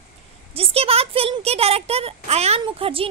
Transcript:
जिसके बाद फिल्म के डायरेक्टर अयान मुखर्जी।